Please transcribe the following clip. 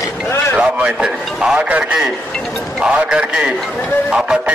లాభం అవుతుంది. ఆఖరికి ఆ పత్తి.